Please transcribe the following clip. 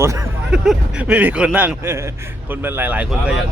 ไม่มีคนนั่ง คนเป็นหลาย ๆ คนก็ยัง